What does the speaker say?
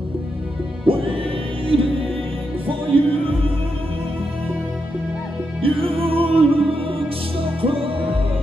Waiting for you. You look so close.